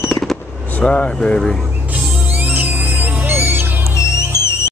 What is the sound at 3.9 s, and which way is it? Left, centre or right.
Music, left.